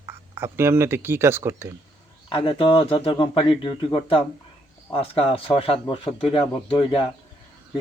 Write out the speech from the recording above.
আপনি এমনিতে কি কাজ করতেন? আগে তো যত কোম্পানির ডিউটি করতাম, আজকে 6-7 বছর ধরে বদ্ধ হইয়া।